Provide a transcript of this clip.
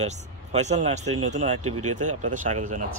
ফয়সাল নার্সারির নতুন আরেকটি ভিডিওতে আপনাদের স্বাগত জানাচ্ছি।